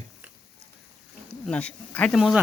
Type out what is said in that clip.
না, খাইতে মজা।